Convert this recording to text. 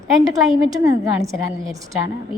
രണ്ട് ക്ലൈമറ്റും നിങ്ങൾക്ക് കാണിച്ചു തരാമെന്ന് വിചാരിച്ചിട്ടാണ്. അപ്പോൾ